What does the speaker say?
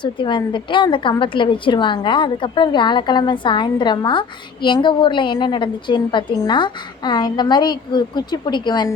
சுற்றி வந்துட்டு அந்த கம்பத்தில் வச்சுருவாங்க. அதுக்கப்புறம் வியாழக்கிழமை சாயந்தரமாக எங்கள் ஊரில் என்ன நடந்துச்சுன்னு பார்த்திங்கன்னா, இந்த மாதிரி குச்சி பிடிக்க.